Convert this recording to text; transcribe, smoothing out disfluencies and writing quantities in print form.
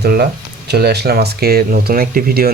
চলে আসলাম আজকে নতুন একটি ভিডিও।